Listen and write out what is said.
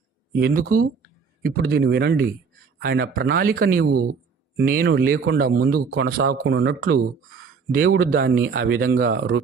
ఎందుకు? ఇప్పుడు దీన్ని వినండి. ఆయన ప్రణాళిక నీవు నేను లేకుండా ముందుకు కొనసాగుకున్నట్లు దేవుడు దాన్ని ఆ విధంగా.